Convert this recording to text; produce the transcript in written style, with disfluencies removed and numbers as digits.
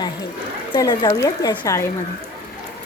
आहे. चला जाऊयात या शाळेमध्ये.